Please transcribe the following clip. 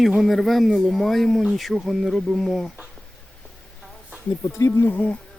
Його не рвемо, не ламаємо, нічого не робимо непотрібного.